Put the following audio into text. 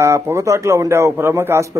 పొగతోటలో ఉండే ఒక ప్రముఖ ఆసుపత్రి.